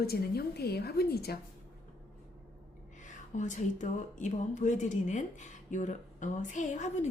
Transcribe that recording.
지는 형태의 화분이죠. 저희 또 이번 보여드리는 새 화분은.